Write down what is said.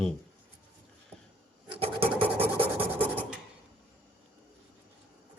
(no speech)